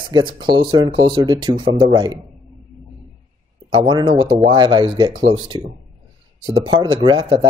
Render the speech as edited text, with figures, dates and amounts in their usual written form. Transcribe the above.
Gets closer and closer to 2 from the right. I want to know what the y values get close to. So the part of the graph that